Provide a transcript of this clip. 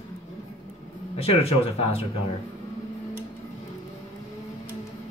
I should have chose a faster car.